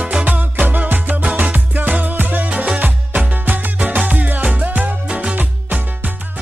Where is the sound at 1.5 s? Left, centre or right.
Right.